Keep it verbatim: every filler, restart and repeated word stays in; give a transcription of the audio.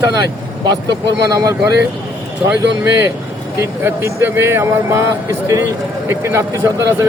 নাই। বাস্তব প্রমাণ, আমার ঘরে ছয়জন মেয়ে, তিন- তিনটে মেয়ে, আমার মা, স্ত্রী, একটি নাতনি সন্তান আছে।